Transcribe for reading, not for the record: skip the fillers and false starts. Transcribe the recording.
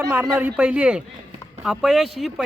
मारणार ही पहिली आहे. अपयश ही.